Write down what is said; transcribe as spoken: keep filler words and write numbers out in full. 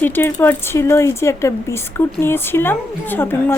এর পর ছিল এই যে একটা বিস্কুট নিয়েছিলাম শপিং মল।